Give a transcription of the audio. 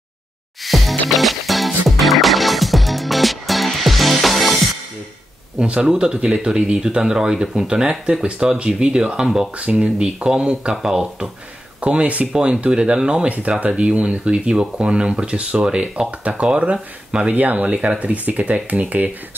Un saluto a tutti i lettori di tuttoandroid.net, quest'oggi video unboxing di Komu K8. Come si può intuire dal nome, si tratta di un dispositivo con un processore octa-core, ma vediamo le caratteristiche tecniche.